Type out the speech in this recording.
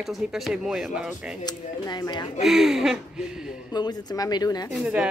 Het was niet per se mooier, maar oké. Nee, maar ja. We moeten het er maar mee doen, hè? Inderdaad.